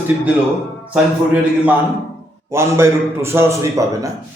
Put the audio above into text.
টিপ দিলেও sign 45 degree মান 1/√2 সরাসরি পাবে না।